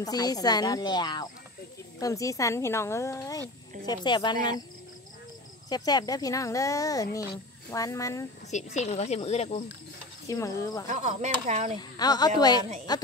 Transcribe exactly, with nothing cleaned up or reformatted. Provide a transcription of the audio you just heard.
สีสัน แล้ว เพิ่มสีสันพี่น้องเอ้ยแซ่บๆหวานมันแซ่บๆเด้อพี่น้องเด้อนี่หวานมัน สิสิมก็สิมอื้อเด้อกู ชิมมือบ่ เอาออกแม่เช้านี่ เอาเอาถ้วยเอา